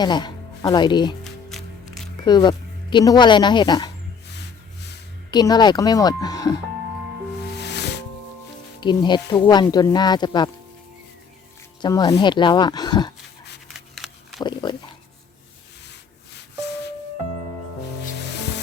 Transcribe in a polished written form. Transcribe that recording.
แหละ อร่อยดี คือแบบกินทุกวันเลยนะเห็ดอ่ะ กินเท่าไหร่ก็ไม่หมด กินเห็ดทุกวันจนหน้าจะแบบ จะเหมือนเห็ดแล้วอ่ะ โอ้ยโอ้ย